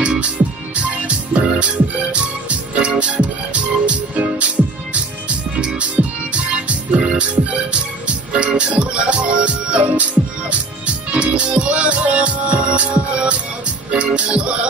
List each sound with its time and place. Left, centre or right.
0.0 s music: right
5.6 s music: centre
5.9 s music: right
11.1 s music: right